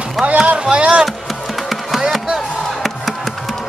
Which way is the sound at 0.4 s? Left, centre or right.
Right.